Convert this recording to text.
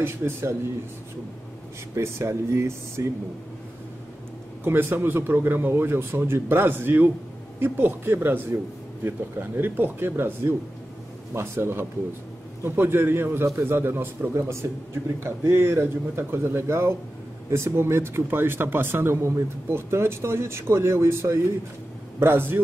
Especialíssimo, especialíssimo. Começamos o programa hoje ao som de Brasil. E por que Brasil, Vitor Carneiro? E por que Brasil, Marcelo Raposo? Não poderíamos, apesar do nosso programa ser de brincadeira, de muita coisa legal, esse momento que o país está passando é um momento importante, então a gente escolheu isso aí, Brasil.